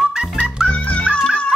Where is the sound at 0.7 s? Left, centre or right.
Left.